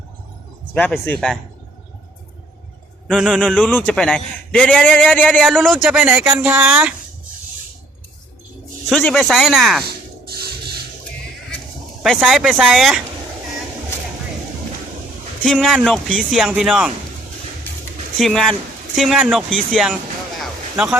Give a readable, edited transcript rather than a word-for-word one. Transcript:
สิพาไปซื้อไป นู่นนู่นนู่นลูกๆจะไปไหน เดี๋ยวเดี๋ยวเดี๋ยวเดี๋ยวเดี๋ยวลูกๆจะไปไหนกันคะ ชุดสิไปไสน่ะ ไปไสไปไส ทีมงานนกผีเสียงพี่น้อง ทีมงานนกผีเสียง น้องเขา